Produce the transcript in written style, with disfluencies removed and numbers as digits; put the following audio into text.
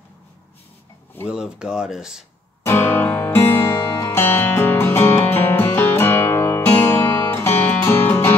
Will of Goddess.